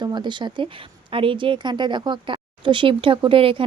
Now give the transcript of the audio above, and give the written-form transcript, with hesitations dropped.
তোমাদের সাথে। আর এই যে এখানটা দেখো একটা তো শিব ঠাকুরের এখানে।